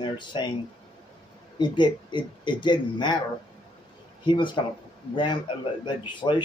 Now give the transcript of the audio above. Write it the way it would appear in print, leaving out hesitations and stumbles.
There saying it didn't matter. He was going to ram legislation.